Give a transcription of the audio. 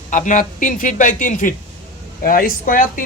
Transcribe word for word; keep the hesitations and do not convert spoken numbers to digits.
আপনার তিন feet by তিন ফিট স্কোয়ার তিন।